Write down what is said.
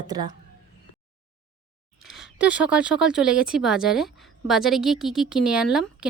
তো সকাল সকাল চলে গেছি বাজারে। বাজারে গিয়ে কি কি কিনে আনলাম।